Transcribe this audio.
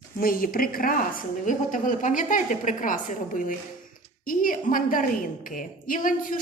Ми її прикрасили, виготовили, пам'ятаєте, прикраси робили? І мандаринки, і ланцюжки.